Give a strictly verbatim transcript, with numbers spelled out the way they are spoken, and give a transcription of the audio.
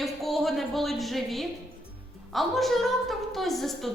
В кого не болить живіт? А може, раптом хтось застудився?